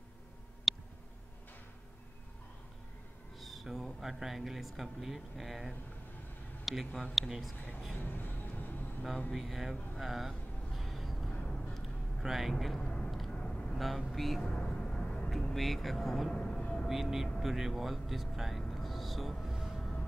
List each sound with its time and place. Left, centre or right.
0.7 s a sound: centre
3.3 s speech: centre
7.9 s music: left
9.3 s a sound: centre
11.3 s a sound: centre
11.7 s vehicle: centre
12.8 s vehicle: centre
13.7 s speech: centre
14.5 s a sound: centre
15.5 s speech: centre
16.3 s music: centre
16.8 s speech: centre
18.6 s music: centre